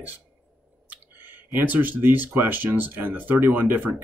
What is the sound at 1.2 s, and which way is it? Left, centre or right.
Speech, right.